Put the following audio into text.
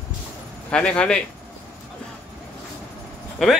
खाने खाने। अबे।